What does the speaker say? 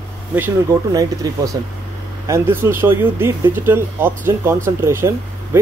Machine will go to 93%. And this will show you the digital oxygen concentration.